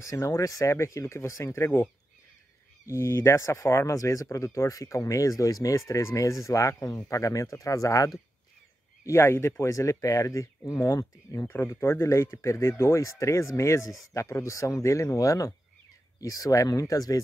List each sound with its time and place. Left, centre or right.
0.0 s speech: left
2.9 s speech: left
9.0 s speech: left